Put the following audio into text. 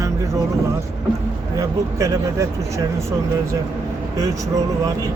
Önəmli rolu var və bu qələbədə Türkiyənin son dərəcə böyük rolu var.